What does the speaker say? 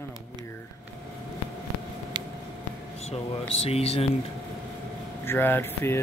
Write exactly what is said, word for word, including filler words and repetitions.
Kind of weird. So uh, seasoned dried fish.